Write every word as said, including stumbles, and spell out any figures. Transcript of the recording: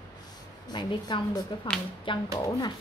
Bạn đi cong được cái phần chân cổ nè.